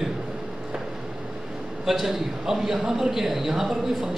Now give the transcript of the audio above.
अच्छा जी, अब यहाँ पर क्या है, यहाँ पर कोई फंक्शन।